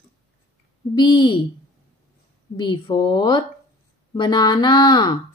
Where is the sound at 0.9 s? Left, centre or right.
Centre.